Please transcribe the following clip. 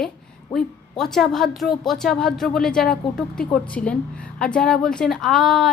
ওই পচা ভাদ্র পচা ভাদ্র বলে যারা কটূক্তি করছিলেন আর যারা বলছেন।